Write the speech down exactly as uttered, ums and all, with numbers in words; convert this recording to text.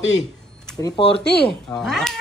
three forty. Ah.